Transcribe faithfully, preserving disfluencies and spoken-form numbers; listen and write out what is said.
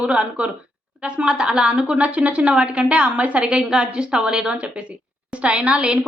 ఎవరు అనుకోరు. అకస్మాత్ అలా అనుకున్న చిన్న చిన్న వాటికంటే ఆ అమ్మాయి సరిగా ఇంకా అడ్జస్ట్ అవ్వలేదు అని చెప్పేసి. అడ్జస్ట్ అయినా లేని.